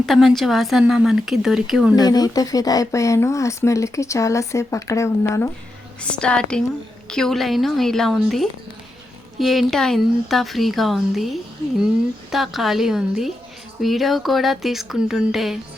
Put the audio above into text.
అంత మంచి వాసన మనకి దొరికి ఉండదు. నేనైతే ఫిదా అయిపోయాను ఆ స్మెల్కి. చాలాసేపు అక్కడే ఉన్నాను. Starting queue line ఇలా ఉంది. ఏంటా ఇంత ఫ్రీగా ఉంది, ఇంత ఖాళీ ఉంది. వీడియో కూడా తీసుకుంటుంటే.